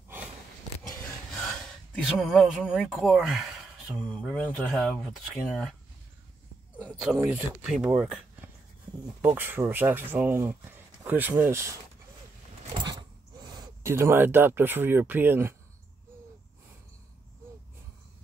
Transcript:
These are some medals from Marine Corps, some ribbons I have with the Skinner, some music paperwork, books for saxophone, Christmas. These are my adapters for European.